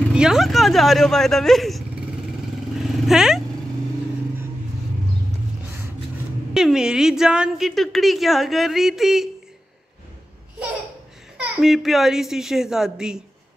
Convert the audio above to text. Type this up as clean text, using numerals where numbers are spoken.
यहाँ कहाँ जा रहे हो by the way? हैं? ये मेरी जान की टुकड़ी क्या कर रही थी? मेरी प्यारी सी शहजादी।